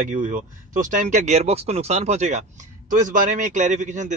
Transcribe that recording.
लगी हुई हो, तो उस टाइम क्या गियरबॉक्स को नुकसान पहुंचेगा? तो इस बारे में एक क्लैरिफिकेशन दे।